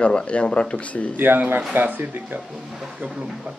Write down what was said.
Pak yang produksi? Yang laktasi 34.